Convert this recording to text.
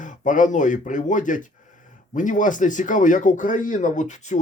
Параної приводять. Мені, власне, цікаво, як Україна от в цю